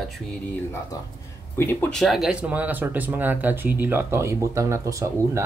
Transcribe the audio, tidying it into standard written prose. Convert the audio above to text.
3D Lotto. Pwede po siya guys no mga kasortes, mga ka-3D Lotto, ibutang na to sa una.